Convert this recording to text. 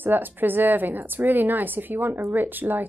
So that's preserving. That's really nice if you want a rich, light.